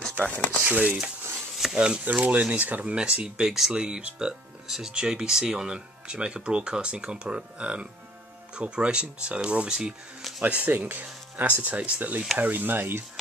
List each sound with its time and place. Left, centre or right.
0.2 s speech: left
0.7 s speech: right
1.6 s speech: centre
2.1 s speech: right
3.4 s speech: centre
3.7 s speech: centre
10.4 s speech: right
11.6 s speech: right